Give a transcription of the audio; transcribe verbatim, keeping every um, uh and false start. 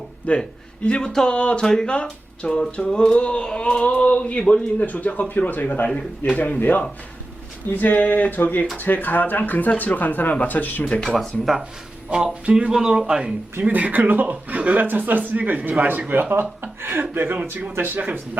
네, 이제부터 저희가 저 저기 멀리 있는 조지아 커피로 저희가 날 예정인데요. 이제 저기 제 가장 근사치로 간 사람 맞춰주시면 될 것 같습니다. 어, 비밀번호로, 아니, 비밀 댓글로 연락처 써주시는 거 잊지 마시고요. 네, 그럼 지금부터 시작해보겠습니다.